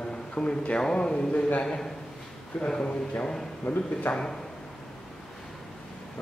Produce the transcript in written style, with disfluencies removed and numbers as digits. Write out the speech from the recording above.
Không nên kéo dây ra nhé, tức là không nên kéo, nó đứt bên trong.